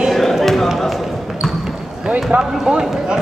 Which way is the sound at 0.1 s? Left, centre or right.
Centre.